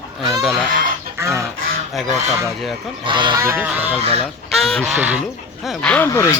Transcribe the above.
বেলা 11টা বাজে এখন, 11টার দিকে সকালবেলার দৃশ্যগুলো। হ্যাঁ, গরম পড়ে।